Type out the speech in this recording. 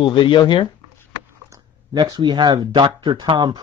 Video here. Next we have Dr. Tom.